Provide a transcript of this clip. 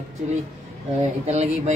Actually এটার লাগি।